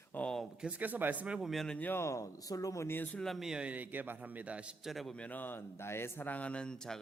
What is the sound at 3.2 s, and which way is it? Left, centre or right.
Speech, centre.